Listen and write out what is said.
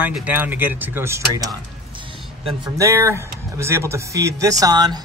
Grind it down to get it to go straight on. Then from there, I was able to feed this on.